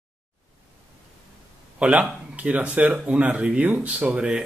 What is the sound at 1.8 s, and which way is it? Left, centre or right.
Speech, right.